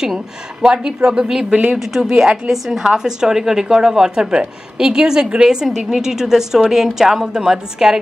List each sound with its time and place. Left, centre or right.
0.6 s a woman's voice: centre